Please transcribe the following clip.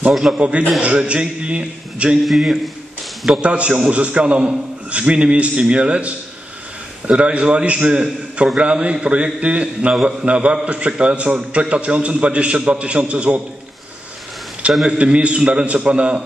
Można powiedzieć, że dzięki dotacjom uzyskaną z Gminy Miejskiej Mielec realizowaliśmy programy i projekty na wartość przekraczającą 22 tysiące złotych. Chcemy w tym miejscu na ręce pana